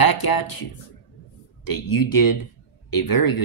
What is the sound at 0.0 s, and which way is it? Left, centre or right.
Speech, left.